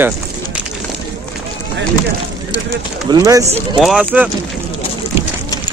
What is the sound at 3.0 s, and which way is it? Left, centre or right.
Speech, centre.